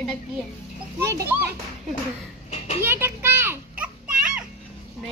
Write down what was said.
Ducky है। ये डक्का है। ये डक्का है।